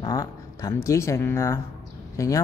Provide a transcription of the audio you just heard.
Đó, thậm chí Sang nhớ.